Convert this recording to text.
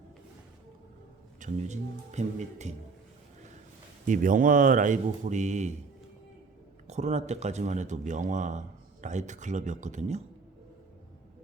전유진 팬미팅. 이 명화 라이브 홀이 코로나 때까지만 해도 명화 나이트클럽이었거든요.